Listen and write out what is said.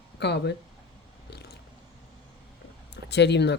Кави. Чарівна.